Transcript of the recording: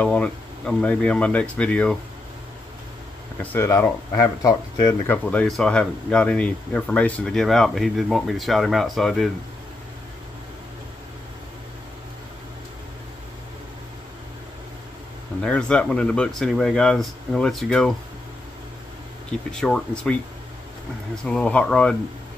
On it maybe on my next video. Like I said, I haven't talked to Ted in a couple of days, so I haven't got any information to give out, but he did want me to shout him out, so I did. And there's that one in the books anyway, guys. I'm gonna let you go. Keep it short and sweet. There's a little hot rod.